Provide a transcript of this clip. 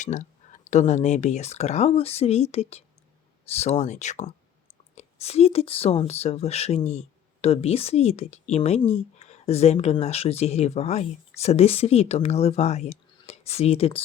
То на небі яскраво світить сонечко. Світить сонце в вишині, тобі світить і мені, землю нашу зігріває, сади світом наливає. Світить.